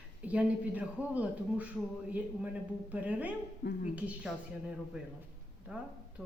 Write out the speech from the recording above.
Я не підраховувала, тому що у мене був перерив, якийсь час я не робила. Да? То